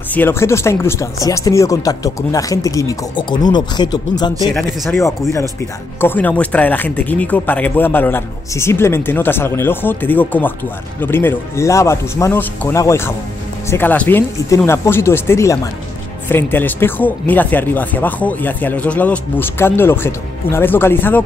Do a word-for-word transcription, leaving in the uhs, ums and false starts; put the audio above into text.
Si el objeto está incrustado, si has tenido contacto con un agente químico o con un objeto punzante, será necesario acudir al hospital. Coge una muestra del agente químico para que puedan valorarlo. Si simplemente notas algo en el ojo, te digo cómo actuar. Lo primero, lava tus manos con agua y jabón. Sécalas bien y ten un apósito estéril a mano. Frente al espejo, mira hacia arriba, hacia abajo y hacia los dos lados buscando el objeto. Una vez localizado,